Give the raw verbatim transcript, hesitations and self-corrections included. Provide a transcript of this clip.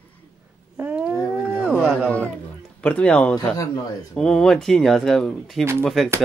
ए वा का होला। प्रथम आउँछ। वो वो थि न्यासका थि मफेक्ट।